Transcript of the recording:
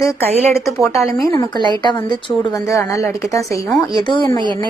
கையில் எடுத்து போட்டாலுமே நமக்கு லைட்டாக வந்து சூடு வந்து அனல் அடிக்கத்தான் செய்யும். எது நம்ம எண்ணெய்.